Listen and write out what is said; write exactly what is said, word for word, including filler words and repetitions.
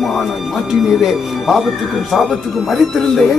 மாற்றினீரே. பாவத்துக்கும் சாபத்துக்கும் மரித்திருந்த.